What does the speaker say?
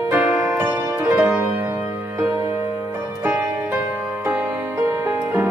(no speech)